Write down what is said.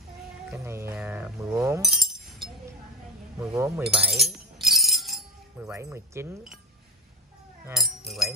Cái này 14 14 17 17 19 nha, 17.